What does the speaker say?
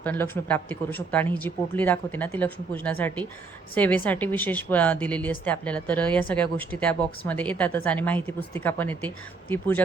आपण लक्ष्मी प्राप्ती करू शकतो. आणि ही जी पोटली दाखवते ना, ती लक्ष्मीपूजनासाठी सेवेसाठी विशेष दिलेली असते आपल्याला. तर या सगळ्या गोष्टी त्या बॉक्समध्ये येतातच आणि माहिती पुस्तिका पण येते. ती पूजा.